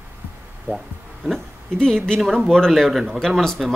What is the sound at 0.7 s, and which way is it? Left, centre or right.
Speech, left.